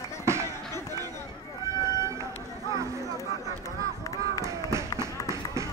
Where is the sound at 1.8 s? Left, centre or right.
Right.